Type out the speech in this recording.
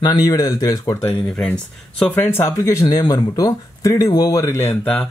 ನಾನು ಈ ವಿಡಿಯೋದಲ್ಲಿ ತಿಳಿಸ್ಕೊಡ್ತಾ ಇದ್ದೀನಿ friends. So friends, application name ಬಂದ್ಬಿಟ್ಟು 3D over relay ಅಂತ.